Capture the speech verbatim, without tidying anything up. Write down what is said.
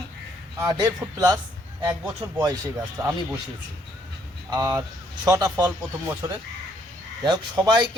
দেড় foot plus, এক বছর বয়স এই গাছটা আমি বসিয়েছি, আর ছটা ফল প্রথম বছরের। যাই হোক, সবাইকে।